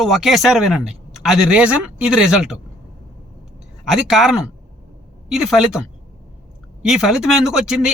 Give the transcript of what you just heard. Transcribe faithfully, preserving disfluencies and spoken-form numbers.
ఒకేసారి వినండి. అది రీజన్, ఇది రిజల్ట్. అది కారణం, ఇది ఫలితం. ఈ ఫలితం ఎందుకు వచ్చింది?